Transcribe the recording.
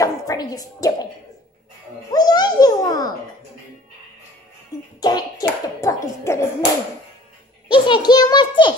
Dumb Freddy, you stupid. What are you wrong? You can't kick the puck as good as me. Yes, I can. Watch this.